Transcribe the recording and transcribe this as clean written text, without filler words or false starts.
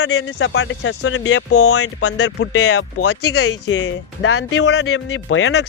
ડેમની સપાટી 602.15 ફૂટે પહોંચી ગઈ છે. દાંતીવાડા ડેમની ભયાનક.